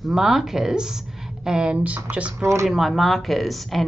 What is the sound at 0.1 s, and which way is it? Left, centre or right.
A woman's voice, centre.